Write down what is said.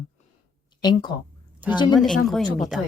앵커, 뉴질랜드산 목초 앵커입니다. 버터예요.